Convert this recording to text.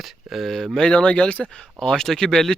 Meydana gelirse ağaçtaki belli